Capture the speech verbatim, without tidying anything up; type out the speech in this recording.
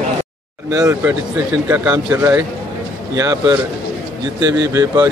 मीनार पर का काम चल रहा है। यहाँ पर जितने भी व्यापारी।